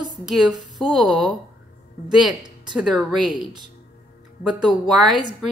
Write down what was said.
Give full vent to their rage, but the wise bring